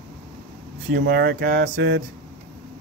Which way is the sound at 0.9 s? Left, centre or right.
Right.